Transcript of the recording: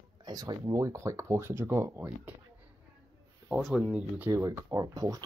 It's like really quick postage I got, like, also in the UK, like, our post